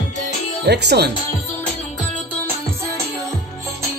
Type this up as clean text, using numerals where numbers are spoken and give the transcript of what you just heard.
Excellent.